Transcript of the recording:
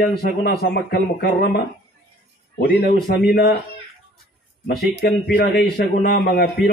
Saguna sa Makkah Al-Mukarramah, udi na lu sa Mina, masiken pila gay saguna, manga pila